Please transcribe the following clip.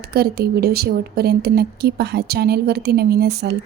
करते. व्हिडिओ शेवटपर्यंत नक्की पहा. चॅनेलवरती नवीन असाल.